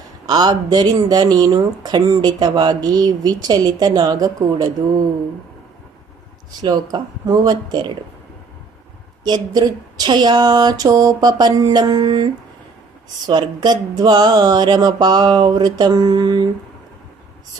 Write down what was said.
ಆದ್ದರಿಂದ ನೀನು ಖಂಡಿತವಾಗಿ ವಿಚಲಿತನಾಗಕೂಡದು. ಶ್ಲೋಕ 32. ಯದೃಚ್ಛಯಾ ಚೋಪಪನ್ನಂ ಸ್ವರ್ಗದ್ವಾರಮಪಾವೃತಂ.